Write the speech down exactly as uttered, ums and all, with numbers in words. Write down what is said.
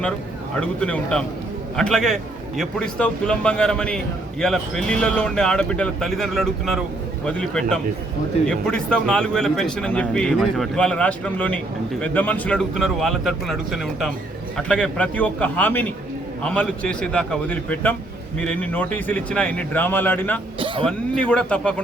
అడుగుతూనే ఉంటాం. అట్లాగే ఎప్పుడు ఇస్తావు తులం బంగారం అని ఇవాళ పెళ్లిళ్లలో ఉండే ఆడబిడ్డల తల్లిదండ్రులు అడుగుతున్నారు, వదిలిపెట్టాం. ఎప్పుడు ఇస్తావు నాలుగు వేల పెన్షన్ అని చెప్పి ఇవాళ రాష్ట్రంలోని పెద్ద మనుషులు అడుగుతున్నారు, వాళ్ళ తరపున అడుగుతూనే ఉంటాం. అట్లాగే ప్రతి ఒక్క హామీని అమలు చేసేదాకా వదిలిపెట్టాం. మీరు ఎన్ని నోటీసులు ఇచ్చినా, ఎన్ని డ్రామాలు ఆడినా అవన్నీ కూడా తప్పకుండా.